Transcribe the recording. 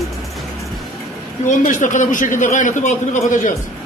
Bir 15 dakikada bu şekilde kaynatıp altını kapatacağız.